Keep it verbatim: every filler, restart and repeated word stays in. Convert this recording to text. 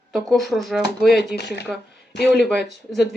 Також рожеву, бо я дівчинка. І олівець за.